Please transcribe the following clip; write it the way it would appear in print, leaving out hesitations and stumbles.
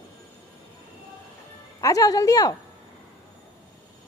आ जाओ, जल्दी आओ।